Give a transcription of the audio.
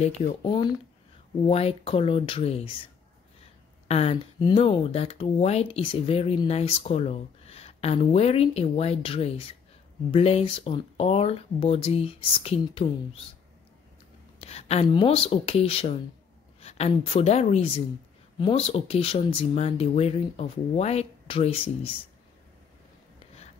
Your own white color dress and know that white is a very nice color, and wearing a white dress blends on all body skin tones. And for that reason, most occasions demand the wearing of white dresses.